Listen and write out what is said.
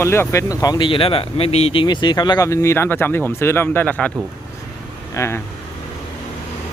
คนเลือกเฟ้นของดีอยู่แล้วแหละไม่ดีจริงไม่ซื้อครับ แล้วก็มันมีร้านประจำที่ผมซื้อแล้วมันได้ราคาถูก